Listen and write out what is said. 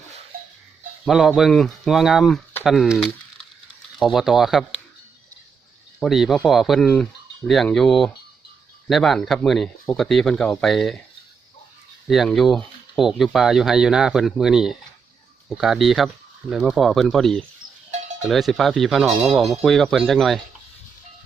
มารอเบิงงัวงามท่านอบตครับ พอดีมาพ่อเพิ่นเลี้ยงอยู่ในบ้านครับมื้อนี้ปกติเพิ่นก็เอาไปเลี้ยงอยู่โคกอยู่ป่าอยู่ไฮ่อยู่นาเพิ่นมื้อนี้โอกาสดีครับเลยมาพ่อเพิ่นพอดี ก็เลยสิพาพี่พาน้องมาบอกมาคุยกับเพิ่นจักหน่อย